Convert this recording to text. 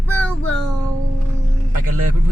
ไปกันเลยเพื่อน